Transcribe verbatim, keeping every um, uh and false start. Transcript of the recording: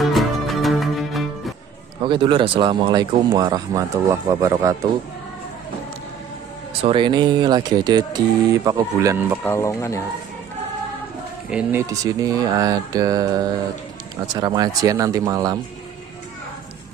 Oke dulur, assalamualaikum warahmatullahi wabarakatuh. Sore ini lagi ada di Pakubulan Pekalongan ya. Ini di sini ada acara pengajian nanti malam.